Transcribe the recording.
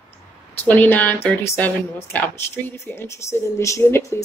2937 North Calvert Street. If you're interested in this unit, please.